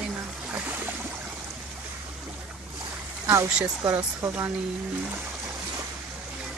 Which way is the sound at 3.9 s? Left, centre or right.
Right.